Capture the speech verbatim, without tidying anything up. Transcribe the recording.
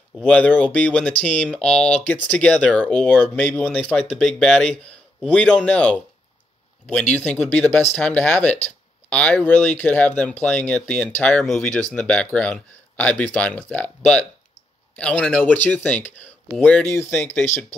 Whether it will be when the team all gets together or maybe when they fight the big baddie, we don't know. When do you think would be the best time to have it? I really could have them playing it the entire movie just in the background. I'd be fine with that. But I wanna know what you think. Where do you think they should play?